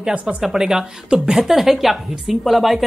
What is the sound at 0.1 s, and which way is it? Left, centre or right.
Speech, right.